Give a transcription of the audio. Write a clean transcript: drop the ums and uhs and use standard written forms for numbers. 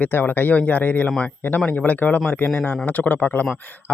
அவளை கையை வாங்கி அரையிறீங்களம்மா, என்னம்மா நீங்கள் இவ்வளோ கேவலமாக இருப்பீங்கன்னு நான் நினச்சி கூட பார்க்கலாமா.